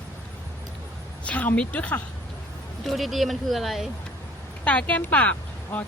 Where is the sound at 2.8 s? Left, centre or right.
Centre.